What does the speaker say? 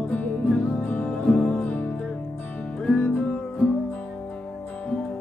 Yonder where the